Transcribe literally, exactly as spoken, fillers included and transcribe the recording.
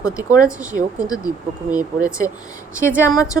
ক্ষতি করেছে, সেও কিন্তু দিব্য ঘুমিয়ে পড়েছে। সে যে আমার।